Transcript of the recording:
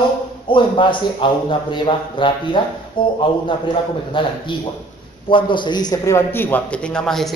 O en base a una prueba rápida o a una prueba convencional antigua. Cuando se dice prueba antigua, que tenga más de